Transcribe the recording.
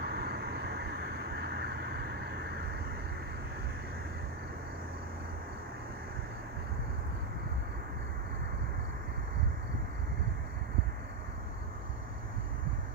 (no speech)